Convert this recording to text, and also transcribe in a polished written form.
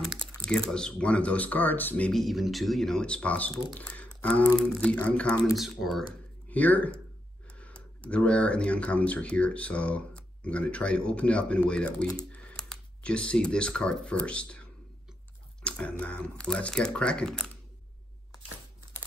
give us one of those cards, maybe even two, you know, it's possible. The uncommons are here. The rare and the uncommons are here. So I'm going to try to open it up in a way that we just see this card first. And let's get cracking.